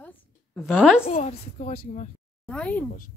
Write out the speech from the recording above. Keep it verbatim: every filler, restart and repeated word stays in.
Was? Oh, das hat Geräusche gemacht. Nein.